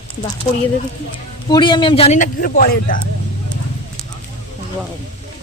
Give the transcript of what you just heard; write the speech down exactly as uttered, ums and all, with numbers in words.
বাহ, পরিয়ে দে দেখি। পড়ি আমি আমি জানি না কি করে পড়ে এটা। ওয়াও।